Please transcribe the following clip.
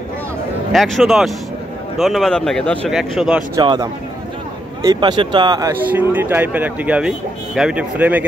110। ধন্যবাদ আপনাকে। দর্শক 110 চাওয়া দাম। এই পাশেরটা সিন্ধি টাইপের একটি গাভি, গাভিটি ফ্রেমে।